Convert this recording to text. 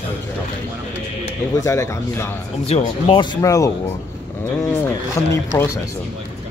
老虎仔你揀邊把啊？我唔知喎，marshmallow 喎，honey process 喎。